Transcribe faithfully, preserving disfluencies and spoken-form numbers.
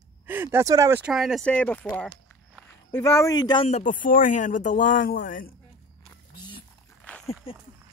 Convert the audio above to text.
That's what I was trying to say before. We've already done the beforehand with the long line.